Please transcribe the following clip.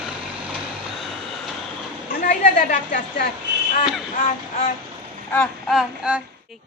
মানে ওই দাদা ডাকছে, আসছে, আয় আয় আয় আয় আয় আয় আয়।